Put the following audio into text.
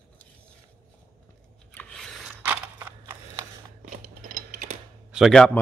So I got